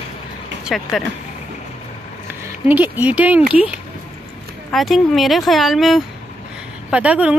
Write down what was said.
Check करें, यानी कि ईंटें इनकी I think मेरे ख़याल में पता करूँगी।